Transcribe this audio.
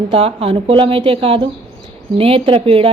అంత అనుకూలమైతే కాదు. నేత్రపీడ.